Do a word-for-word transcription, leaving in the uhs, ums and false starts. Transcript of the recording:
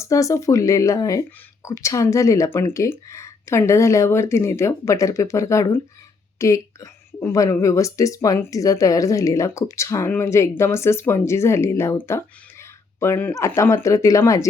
मस्त असं फुललेला आहे, खूप छान झालेला पण केक. थंड झाल्यावर तिने ते बटर पेपर काढून केक बनव व्यवस्थित स्पंज तिचा तयार झालेला, खूप छान म्हणजे एकदम असं स्पंजी झालेला होता. पण आता मात्र तिला माझी.